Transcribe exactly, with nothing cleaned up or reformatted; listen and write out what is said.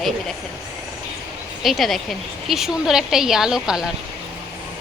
এই যে দেখেন, এইটা দেখেন কি সুন্দর একটা ইয়েলো কালার।